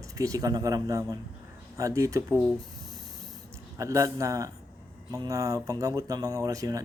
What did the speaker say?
Physical na karamdaman. At dito po, at lahat na mga panggamot ng mga orasyon.